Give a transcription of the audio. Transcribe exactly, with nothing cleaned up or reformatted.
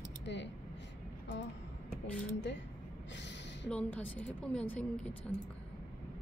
네. 아, 없는데? Run 다시 해보면 생기지 않을까요?